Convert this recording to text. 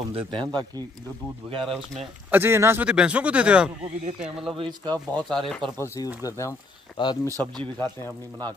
हम देते हैं ताकि जो दूध वगैरह उसमें। अच्छा, ये नाशपाती भैंसों को देते हो आप? को भी देते हैं, मतलब इसका बहुत सारे पर्पज यूज करते हैं हम। आदमी सब्जी भी खाते हैं अपनी बना।